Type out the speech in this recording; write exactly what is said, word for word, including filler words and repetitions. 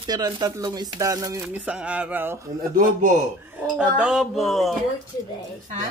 Tirang tatlong isda ng yung isang araw. And adobo. Adobo. Today. Ha?